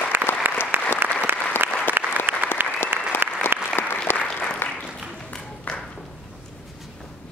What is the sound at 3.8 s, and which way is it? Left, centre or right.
Applause, left.